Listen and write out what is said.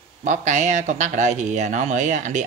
Bóp cái công tắc ở đây thì nó mới ăn điện.